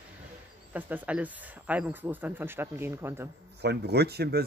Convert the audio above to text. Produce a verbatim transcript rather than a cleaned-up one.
Dass das alles reibungslos dann vonstatten gehen konnte. Von Brötchen.